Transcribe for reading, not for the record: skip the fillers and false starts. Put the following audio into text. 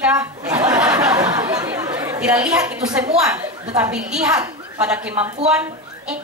Tidak lihat itu semua, tetapi lihat pada kemampuan.